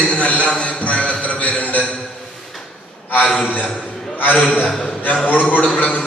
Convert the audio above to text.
ഇത് നല്ല അഭിപ്രായം എത്ര പേരുണ്ട്? ആരുമില്ല, ആരുമില്ല. ഞാൻ കോഴിക്കോട്.